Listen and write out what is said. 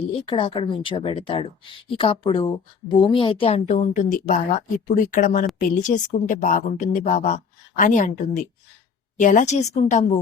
ఇక్కడ అక్కడ నుంచోబెడతాడు. ఇక అప్పుడు భూమి అయితే అంటూ ఉంటుంది, బావా ఇప్పుడు ఇక్కడ మనం పెళ్లి చేసుకుంటే బాగుంటుంది బావా అని అంటుంది. ఎలా చేసుకుంటాం?